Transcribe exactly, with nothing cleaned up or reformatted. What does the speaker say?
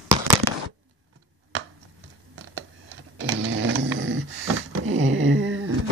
(no speech)